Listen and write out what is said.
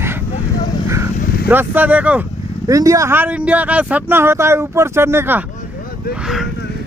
रास्ता देखो, इंडिया, हर इंडिया का सपना होता है ऊपर चढ़ने का।